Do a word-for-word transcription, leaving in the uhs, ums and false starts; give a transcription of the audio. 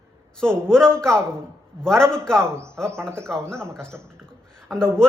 So உறவுக்காகவும் வரவுக்காகவும், அதாவது பணத்துக்காகவும் தான் நம்ம கஷ்டப்பட்டுட்டு இருக்கோம். அந்த.